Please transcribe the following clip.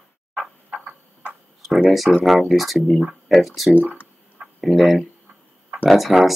So let's say have this to be F2, and then that has